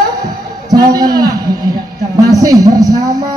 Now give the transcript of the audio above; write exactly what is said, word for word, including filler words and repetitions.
Jangan masih bersama.